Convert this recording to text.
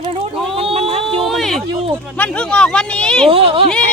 มันทับอยู่ มันทับอยู่ มันเพิ่งออกวันนี้ เออ นี่